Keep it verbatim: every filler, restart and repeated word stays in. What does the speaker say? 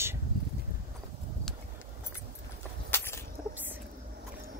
Oops.